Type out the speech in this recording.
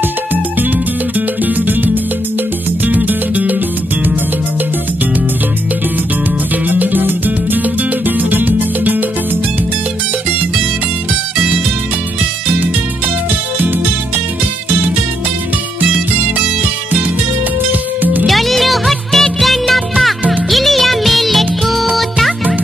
ಡೊಳ್ಳು ಹೊಟ್ಟೆ ಗಣಪ ಇಲಿಯ ಮೇಲೆ ಕೂತ.